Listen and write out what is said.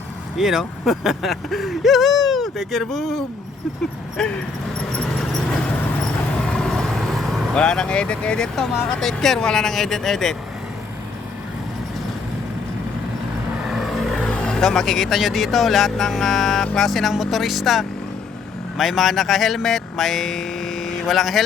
You know. Yoo-hoo! Take care, boom! Wala nang edit-edit to mga ka-take care. Wala nang edit-edit. Ito, makikita nyo dito lahat ng klase ng motorista. May mga naka-helmet, may walang helmet.